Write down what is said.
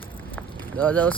10 10.